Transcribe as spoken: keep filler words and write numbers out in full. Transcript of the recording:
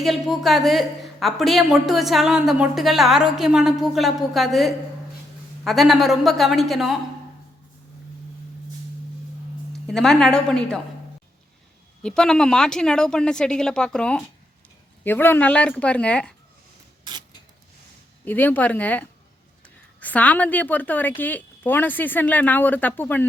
செடிகள் பூக்காது. அப்படியே மொட்டு வச்சாலும் அந்த மொட்டுகள் ஆரோக்கியமான பூக்களாக பூக்காது. அதை நம்ம ரொம்ப கவனிக்கணும். இந்த மாதிரி நடவு பண்ணிட்டோம். இப்போ நம்ம மாற்றி நடவு பண்ண செடிகளை பார்க்குறோம். எவ்வளோ நல்லா இருக்குது பாருங்கள். இதையும் பாருங்கள். சாமந்தியை பொறுத்த வரைக்கும் போன சீசனில் நான் ஒரு தப்பு பண்ணேன்.